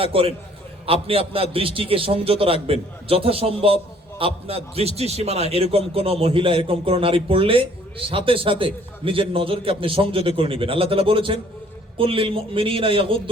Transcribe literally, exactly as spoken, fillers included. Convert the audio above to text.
করেন, আপনি আপনার দৃষ্টিকে সংযত রাখবেন। যথাসম্ভব আপনার দৃষ্টি সীমানা এরকম কোন মহিলা, এরকম কোন নারী পড়লে সাথে সাথে নিজের নজরকে আপনি সংযত করে নেবেন। আল্লাহ তাআলা বলেছেন, কুল্লিল মুমিনিনা ইয়াগুদ্দু।